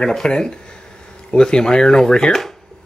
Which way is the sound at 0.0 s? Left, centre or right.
Centre.